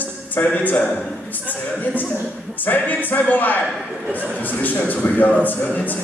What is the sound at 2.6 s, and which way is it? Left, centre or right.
A man's voice, left.